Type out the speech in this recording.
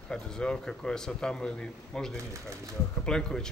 HDZ-ovka koja je sad tamo ili možda i nije HDZ-ovka. Plenković.